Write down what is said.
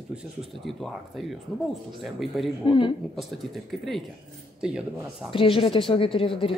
Institucija sustatytų aktą ir juos nubaustų už tai arba įpareigotų pastatyt taip, kaip reikia. Tai jie dabar atsako. Priežiūrą tiesiogiai turėtų daryt.